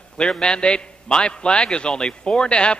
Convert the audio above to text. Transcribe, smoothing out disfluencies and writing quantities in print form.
Clear Mandate, My Flag is only 4.5.